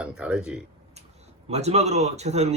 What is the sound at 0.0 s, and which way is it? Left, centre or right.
Speech, centre.